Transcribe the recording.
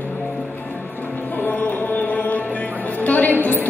Втори.